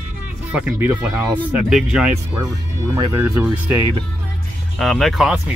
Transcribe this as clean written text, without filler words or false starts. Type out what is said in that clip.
It's a fucking beautiful house. That big giant square room right there is where we stayed. That cost me